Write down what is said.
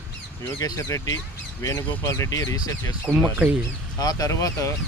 Yogeshwar Reddy, Venugopal Reddy register చేసుకున్నారు. కుమ్మక్కయ్యి. ఆ తర్వాత